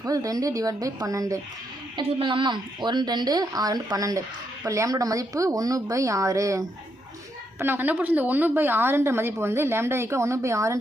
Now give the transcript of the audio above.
2 divide by 12. எப்படி பண்ணலாமா? 1 2 6 2 12. இப்போ லேம்டாவோட மதிப்பு 1/6. இப்போ நம்ம கண்டுபிடிச்ச இந்த 1/6ன்ற மதிப்பு வந்து லேம்டா ஈக்குவல் 1/6.